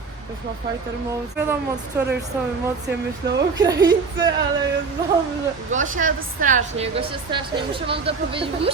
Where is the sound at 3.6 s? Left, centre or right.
Centre.